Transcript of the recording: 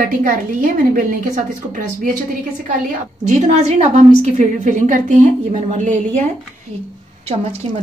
Cutting कर ली है मैंने, बेलने के साथ इसको प्रेस भी अच्छे तरीके से कर लिया। जी तो नाज़रीन, अब हम इसकी फिलिंग करते हैं। ये मैंने ले लिया है, एक चम्मच की मदद।